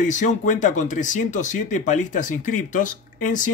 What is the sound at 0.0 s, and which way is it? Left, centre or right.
Speech, left.